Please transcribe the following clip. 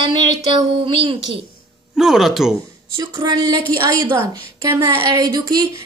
سمعته منك. نورة. شكرا لك أيضا، كما أعدك.